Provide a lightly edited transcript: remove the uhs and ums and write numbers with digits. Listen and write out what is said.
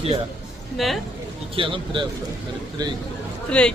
Ikea. Ne? Ikea'nın pre Ikea. Pre.